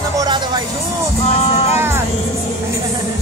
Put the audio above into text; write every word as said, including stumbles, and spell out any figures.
Namorada vai junto, vai esperar.